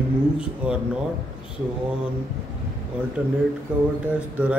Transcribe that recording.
Moves or not. So on alternate cover test, the